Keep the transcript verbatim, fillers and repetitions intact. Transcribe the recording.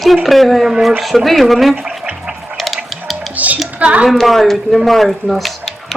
І пригаємо от сюди, і вони не мають, не мають нас.